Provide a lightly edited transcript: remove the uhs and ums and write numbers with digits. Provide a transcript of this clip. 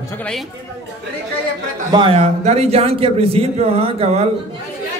Vaya, Daddy Yankee al principio, ajá, cabal.